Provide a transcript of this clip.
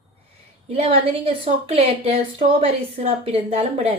இல்லை வந்து நீங்கள் chocolate, strawberry syrup இருந்தாலும் விடலாம்.